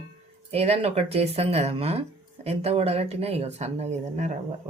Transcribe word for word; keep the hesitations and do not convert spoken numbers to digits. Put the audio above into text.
ఏదన్నా ఒకటి చేస్తాం కదమ్మా, ఎంత వడగట్టినా ఇగో సన్నగా ఏదన్నా రవ్వ.